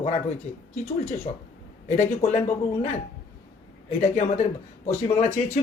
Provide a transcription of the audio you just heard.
ভরাট হয়েছে। কি চলছে সব? এটা কি কল্যাণবাবুর উন্নয়ন? এটা কি আমাদের পশ্চিমবাংলা চেয়েছিল?